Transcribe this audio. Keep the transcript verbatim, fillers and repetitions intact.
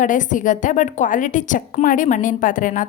ಕಡೆ ಸಿಗುತ್ತೆ, but quality check ಮಾಡಿ ಮಣ್ಣಿನ ಪಾತ್ರೆನ.